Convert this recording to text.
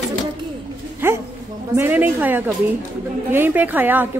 है? मैंने नहीं खाया कभी, यहीं पे खाया आके।